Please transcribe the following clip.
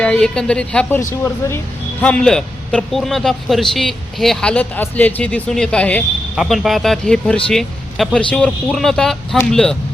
एकंदरीत ह्या फरशीवर जरी थांबलं तर पूर्णतः फरशी हे हालत असल्याचे दिसून येत आहे. आपण पाहतात हे फरशी, ह्या फरशीवर पूर्णतः थांबलं.